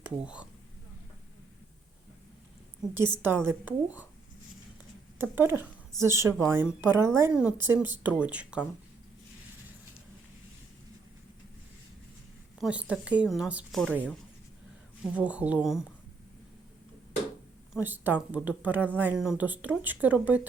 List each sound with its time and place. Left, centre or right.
0.0 s speech: centre
3.2 s speech: centre
5.1 s a woman's voice: centre
12.5 s a woman's voice: centre
17.7 s a woman's voice: centre